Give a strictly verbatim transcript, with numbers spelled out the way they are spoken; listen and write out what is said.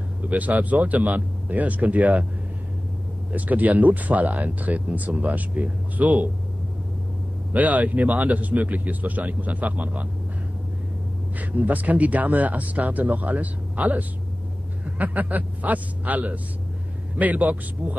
Weshalb sollte man? Ja, es könnte ja... Es könnte ja Notfall eintreten zum Beispiel. Ach so. Naja, ich nehme an, dass es möglich ist. Wahrscheinlich muss ein Fachmann ran. Was kann die Dame Astarte noch alles? Alles. Fast alles. Mailbox, Buch.